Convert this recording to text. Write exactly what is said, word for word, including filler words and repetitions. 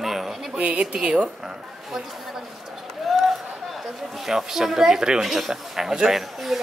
नै हो। ए यत्तिकै हो। त्यहाँ अफिसियल त भित्रै हुन्छ त, हामी बाहिर।